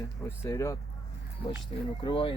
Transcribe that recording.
Ось цей ряд. Бачите, він укриває.